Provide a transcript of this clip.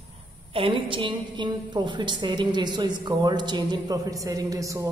Any change in profit sharing ratio is called change in profit sharing ratio.